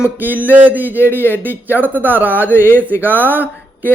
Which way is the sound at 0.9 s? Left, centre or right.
Left.